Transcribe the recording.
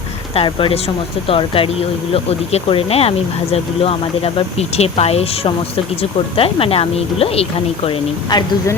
তারপরে সমস্ত তরকারি ওইগুলো ওদিকে করে নেয়, আমি ভাজাগুলো, আমাদের আবার পিঠে পায়েস সমস্ত কিছু করতে হয়, মানে আমি এগুলো এখানেই করে নিই। আর দুজনে।